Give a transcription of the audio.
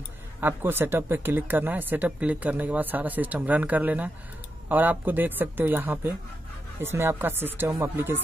आपको सेटअप पे क्लिक करना है। सेटअप क्लिक करने के बाद सारा सिस्टम रन कर लेना है और आपको देख सकते हो यहाँ पे इसमें आपका सिस्टम एप्लीकेशन।